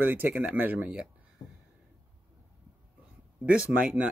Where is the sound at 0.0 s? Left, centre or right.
Right.